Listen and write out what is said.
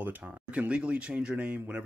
the time. You can legally change your name whenever